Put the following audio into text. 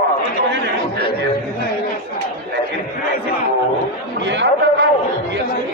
ไอ้ทิศ